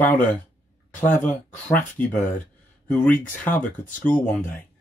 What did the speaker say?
About a clever, crafty bird who wreaks havoc at school one day.